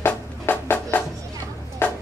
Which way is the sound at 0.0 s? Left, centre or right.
Left.